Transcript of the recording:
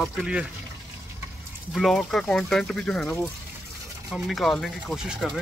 आपके लिए ब्लॉग का कंटेंट भी जो है ना वो हम निकालने की कोशिश कर रहे हैं।